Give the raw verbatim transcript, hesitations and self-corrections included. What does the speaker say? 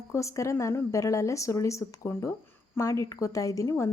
ಅದಕ್ಕೋಸ್ಕರ ನಾನು ಬೆರಳಲ್ಲೇ ಸುರುಳಿ ಸುತ್ತಕೊಂಡು ಮಾಡಿಟ್ಕೋತಾ ಇದ್ದೀನಿ. ಒಂದು.